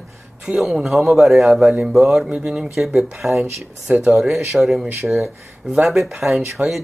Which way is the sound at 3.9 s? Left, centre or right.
Right.